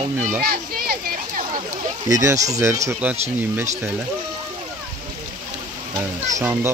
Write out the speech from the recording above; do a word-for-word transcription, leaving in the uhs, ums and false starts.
Almıyorlar. yedi yaş üzeri çocuklar için yirmi beş T L. Evet, şu anda.